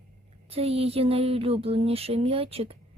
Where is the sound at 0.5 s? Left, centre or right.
Centre.